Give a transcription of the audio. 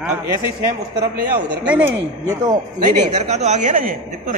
अब ऐसे ही सेम उस तरफ ले जाओ, उधर नहीं नहीं नहीं, ये तो नहीं नहीं, इधर का तो आ गया ना, ये देख तो।